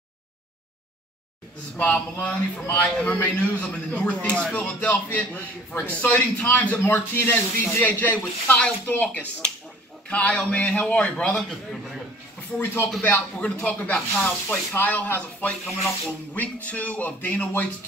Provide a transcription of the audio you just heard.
This is Bob Maloney for my MMA News. I'm in the Northeast Philadelphia for exciting times at Martinez BJJ with Kyle Daukaus. Kyle, man, how are you, brother? Good, pretty good. Before we talk about, we're going to talk about Kyle's fight. Kyle has a fight coming up on week 2 of Dana White's